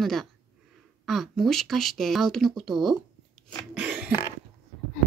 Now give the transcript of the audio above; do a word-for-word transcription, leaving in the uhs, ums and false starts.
のだ。あ、もしかしてアウトのこと？